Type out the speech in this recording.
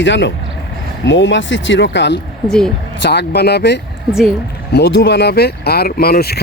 জানো, মৌমাছি চিরকাল জি চাক বানাবে, জি মধু বানাবে আর মানুষ।